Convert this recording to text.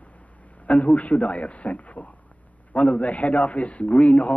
And who should I have sent for? One of the head office greenhorns?